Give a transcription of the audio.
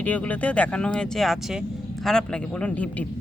ভিডিওগুলোতেও দেখানো হয়েছে, আছে। খারাপ লাগে বলুন, ঢিপ ঢিপ।